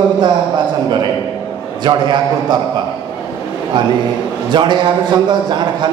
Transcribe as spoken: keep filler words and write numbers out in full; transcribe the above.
कविता वाचन गरे, जढियाको तर्क। अनि जढियाहरूसँग जाँड खानु।